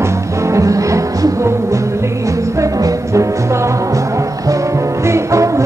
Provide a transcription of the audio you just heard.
And I had to go when leaves begin to fall. The only